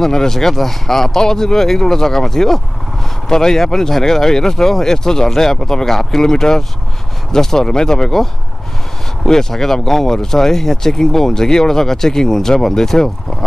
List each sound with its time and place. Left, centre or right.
0.0 s speech: centre